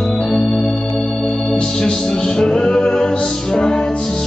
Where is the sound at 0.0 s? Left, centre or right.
Centre.